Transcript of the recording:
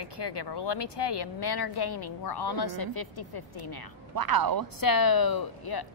Caregiver. Well, let me tell you, men are gaining. We're almost at 50-50 now. Wow. So, yeah,